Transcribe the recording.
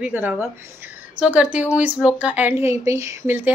भी करा होगा। सो करती हूँ इस व्लॉग का एंड यहीं पे ही, मिलते हैं।